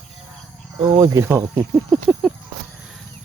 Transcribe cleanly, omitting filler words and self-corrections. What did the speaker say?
โอ้ยพี่น้อง